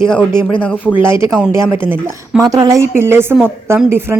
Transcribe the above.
Count ചെയ്യുമ്പോഴും നമുക്ക് ഫുള്ളായിട്ട് കൗണ്ട് ചെയ്യാൻ പറ്റുന്നില്ല. മാത്രമല്ല ഈ പില്ലേഴ്സ് മൊത്തം ഡിഫറെൻറ്റ്.